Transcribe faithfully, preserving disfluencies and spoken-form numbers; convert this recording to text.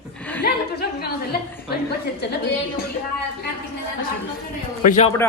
લે લે, પછી કામ લે પછી પછી લે. પછી આપણે.